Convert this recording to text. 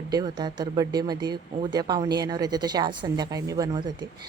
Birthday होता, तर बड्डेमध्ये उद्या पाहुणे येणार होते, तसे आज संध्याकाळी मी बनवत होते.